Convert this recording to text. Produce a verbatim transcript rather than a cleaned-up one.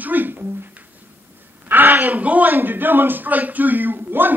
Tree. I am going to demonstrate to you one.